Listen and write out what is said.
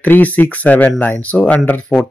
3679, so under 4,000.